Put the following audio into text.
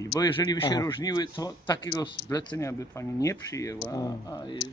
Bo jeżeli by się różniły, to takiego zlecenia by pani nie przyjęła. A